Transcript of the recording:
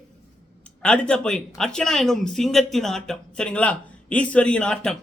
அடுத்த பாயிண்ட், அர்ச்சனா எனும் சிங்கத்தின் ஆட்டம். சரிங்களா? ஈஸ்வரியின் ஆட்டம்.